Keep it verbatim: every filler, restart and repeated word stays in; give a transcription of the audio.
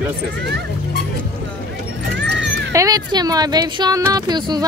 Evet Kemal Bey, şu an ne yapıyorsunuz?